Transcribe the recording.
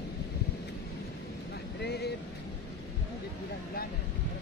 Maghrib. Liburan bulan.